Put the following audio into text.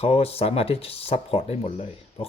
เขาสามารถที่จะ support ได้หมดเลยเพราะ